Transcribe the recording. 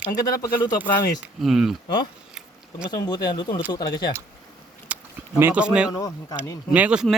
Ang ganda ng pagkaluto, promise. Oh? Pag mas mabuti ang luto, luto talaga siya. Mekos, Mabango yung ano, yung kanin. Mekos.